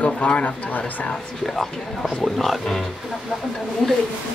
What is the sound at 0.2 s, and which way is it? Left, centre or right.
Speech, left.